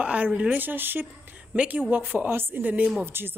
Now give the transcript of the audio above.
Our relationship, make it work for us in the name of Jesus.